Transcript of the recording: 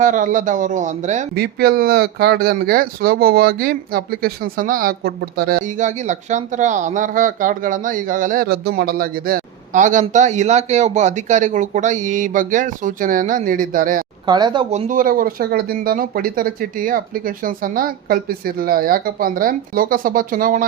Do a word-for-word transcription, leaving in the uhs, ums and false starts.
ಅಲ್ಲದವರು ಅಂದ್ರೆ B P L ಕಾರ್ಡ್ಗೆ ಸುಲಭವಾಗಿ ಅಪ್ಲಿಕೇಶನ್ಸ್ ಅನ್ನ ಹಾಕೊಟ್ಬಿಡ್ತಾರೆ. ಹೀಗಾಗಿ ಲಕ್ಷಾಂತರ ಅನರ್ಹ ಕಾರ್ಡ್ಗಳನ್ನ ಈಗಾಗಲೇ ರದ್ದು ಮಾಡಲಾಗಿದೆ. ಹಾಗಂತ ಇಲಾಖೆಯ ಒಬ್ಬ ಅಧಿಕಾರಿಗಳು ಕೂಡ ಈ ಬಗ್ಗೆ ಸೂಚನೆಯನ್ನ ನೀಡಿದ್ದಾರೆ. ಕಳೆದ ಒಂದೂವರೆ ವರ್ಷಗಳಿಂದನೂ ಪಡಿತರ ಚೀಟಿಗೆ ಅಪ್ಲಿಕೇಶನ್ಸ್ ಅನ್ನ ಕಲ್ಪಿಸಿರಲಿಲ್ಲ. ಯಾಕಪ್ಪ ಅಂದ್ರೆ ಲೋಕಸಭಾ ಚುನಾವಣಾ.